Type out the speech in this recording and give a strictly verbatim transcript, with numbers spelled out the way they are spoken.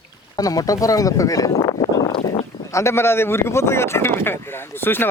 అన్న మొట్ట పొరాలు తప్ప వేరే అంటే మరి అది ఉరికిపోతుంది కదా చూసిన.